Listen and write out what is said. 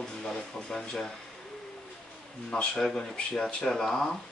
Niedaleko będzie naszego nieprzyjaciela.